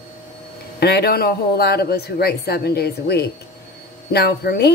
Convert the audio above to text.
And I don't know a whole lot of us who write 7 days a week. Now, for me,